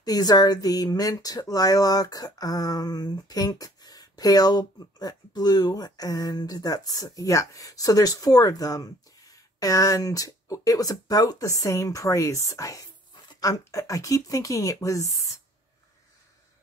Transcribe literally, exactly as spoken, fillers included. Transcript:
These are the mint, lilac, um, pink, pale blue, and that's, yeah. So there's four of them, and it was about the same price. I, I'm, I keep thinking it was